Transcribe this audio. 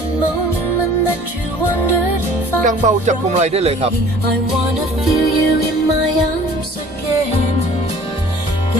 Moment that you wandered far ดังเบาจากพวงมาลัยได้เลยครับ I wanna feel you in my arms again.